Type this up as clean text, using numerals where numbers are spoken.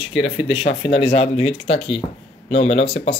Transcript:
Queira deixar finalizado do jeito que tá aqui. Não, melhor você passar.